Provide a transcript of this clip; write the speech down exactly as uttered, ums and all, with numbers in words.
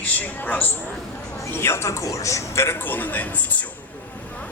Разом. Я також переконаний в цьому.